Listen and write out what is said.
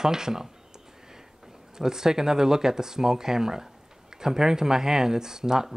Functional. Let's take another look at the small camera. Comparing to my hand, it's not